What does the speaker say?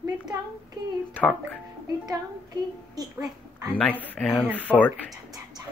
Me donkey talk. Me donkey eat with a knife and fork.